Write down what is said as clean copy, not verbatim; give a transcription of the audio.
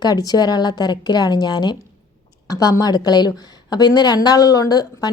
അടിച്ചു വരാനുള്ള തിരക്കിലാണ് ഞാൻ. അപ്പോൾ അമ്മ അടുക്കളയിലും. അപ്പോൾ ഇന്ന് രണ്ടാളുള്ളതുകൊണ്ട് പണി.